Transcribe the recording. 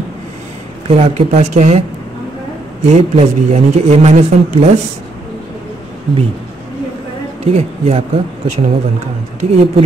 फिर आपके पास क्या है, ए प्लस बी, यानी कि a minus 1 plus b, ठीक है। ये आपका क्वेश्चन नंबर 1 का आंसर, ठीक है। ये पूरी।